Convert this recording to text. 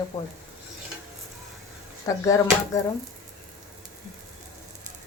पोळ्या. तर गरमागरम.